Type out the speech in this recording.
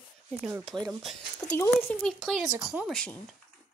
We've never played them. But the only thing we've played is a claw machine.